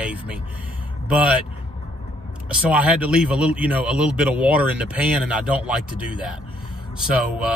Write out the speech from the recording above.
Gave me. But so I had to leave a little, you know, a little bit of water in the pan, and I don't like to do that. So.